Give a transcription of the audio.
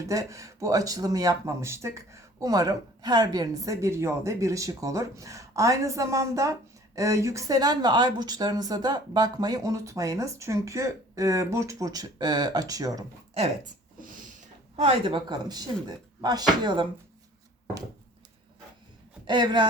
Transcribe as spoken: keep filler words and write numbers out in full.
De bu açılımı yapmamıştık. Umarım her birinize bir yol ve bir ışık olur. Aynı zamanda e, yükselen ve ay burçlarınıza da bakmayı unutmayınız. Çünkü e, burç burç e, açıyorum. Evet. Haydi bakalım, şimdi başlayalım. Evren.